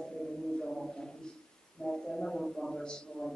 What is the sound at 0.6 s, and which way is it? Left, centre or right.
A woman's voice, centre.